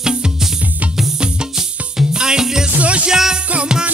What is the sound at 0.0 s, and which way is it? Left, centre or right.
Music, right.